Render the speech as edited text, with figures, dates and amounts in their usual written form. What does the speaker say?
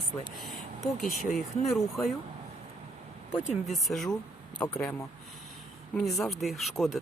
Поки що їх не рухаю, потім відсажу окремо. Мені завжди шкода.